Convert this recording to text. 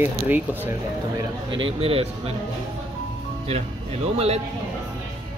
Qué rico se ve esto, mira. Miren, miren eso, miren. Mira, el omelette.